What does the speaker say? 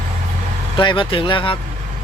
ใกล้มาถึงแล้วครับ